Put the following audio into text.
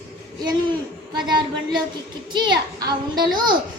16 బండిలోకి ఎక్కించి ఆ ఉండలు.